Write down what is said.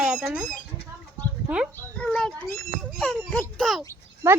આયા તમે? હે?